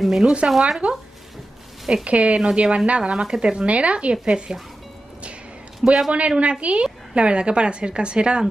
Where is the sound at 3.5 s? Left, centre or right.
Right.